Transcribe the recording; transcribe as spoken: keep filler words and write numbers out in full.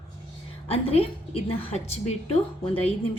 ಅಂದರೆ ಇದನ್ನ ಹಚ್ಚಿಬಿಟ್ಟು ಒಂದು ಐದು ನಿಮಿಷ.